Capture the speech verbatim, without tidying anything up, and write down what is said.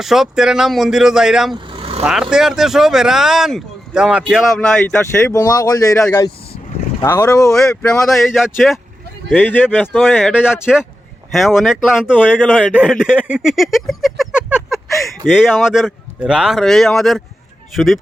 সব তেরে নাম মন্দিরও যাইরাম, হাঁটতে হাঁটতে সব হেরান, তা মাতিয়া লাভ নাই। তা সেই বোমা কল যাইরা গাইস। তাহলে ওই প্রেমাদা এই যাচ্ছে, এই যে ব্যস্ত হয়ে হেঁটে যাচ্ছে। হ্যাঁ, অনেক ক্লান্ত হয়ে গেল হেঁটে হেঁটে। এই আমাদের রাহ, এই আমাদের সুদীপ।